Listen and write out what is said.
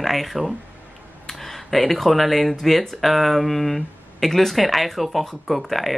Eigeel. Dan eet ik gewoon alleen het wit. Ik lust geen eigeel van gekookte eieren.